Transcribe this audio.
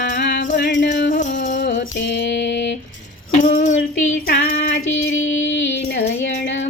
होते. मूर्ती साजिरी नयन.